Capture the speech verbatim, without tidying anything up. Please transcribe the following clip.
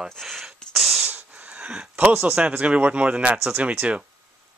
Postal stamp is gonna be worth more than that, so it's gonna be two.